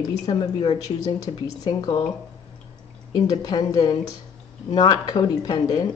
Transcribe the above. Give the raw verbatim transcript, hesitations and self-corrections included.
Maybe some of you are choosing to be single, independent, not codependent.